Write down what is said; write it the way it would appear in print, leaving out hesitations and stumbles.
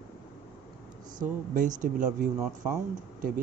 So base tabular view not found, table.